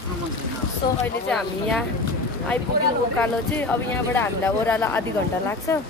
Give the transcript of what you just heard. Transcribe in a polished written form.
सो अहिले चाहिँ हामी यहाँ आइपुग्यौँ उकालो चाहिँ। अब यहाँबाट हामीलाई ओह्रालो आधी घन्टा लाग्छ।